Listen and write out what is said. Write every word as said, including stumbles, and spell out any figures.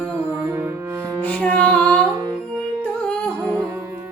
শান্ত।